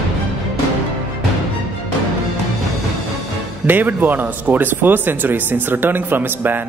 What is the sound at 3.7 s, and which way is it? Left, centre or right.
Speech, right.